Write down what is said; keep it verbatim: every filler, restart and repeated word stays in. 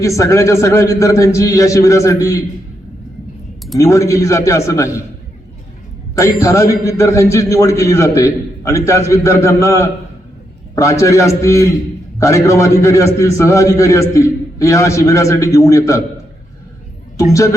की सगळ्याच्या सगळ्या विद्यार्थ्यांची या शिबिरासाठी निवड केली जाते असं नाही. काही ठराविक विद्यार्थ्यांचीच निवड केली जाते आणि त्याच विद्यार्थ्यांना प्राचार्य असतील, कार्यक्रम अधिकारी असतील, सहअधिकारी असतील, ते या शिबिरासाठी घेऊन येतात. तुमच्याकडे.